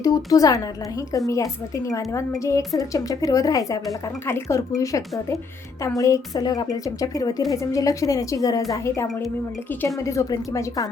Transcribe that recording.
ते उत्तू जाणार नाही. कमी गॅसवरती निवांत निवांत, म्हणजे एक सलग चमचा फिरवत राहायचं आहे आपल्याला, कारण खाली करपूही शकतं ते. त्यामुळे एक सलग आपल्याला चमचा फिरवती राहायचं, म्हणजे लक्ष देण्याची गरज आहे. त्यामुळे मी म्हटलं किचनमध्ये जोपर्यंत की माझी कामं.